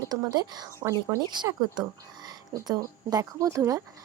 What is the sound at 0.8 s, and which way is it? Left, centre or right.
Speech, right.